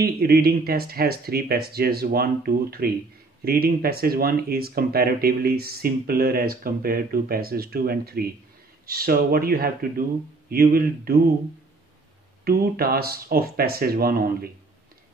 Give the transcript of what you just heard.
Reading test has three passages, 1, 2, 3. Reading passage 1 is comparatively simpler as compared to passage 2 and 3. So what you have to do, you will do two tasks of passage 1 only.